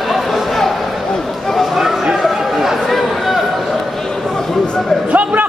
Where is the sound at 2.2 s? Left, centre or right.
Centre.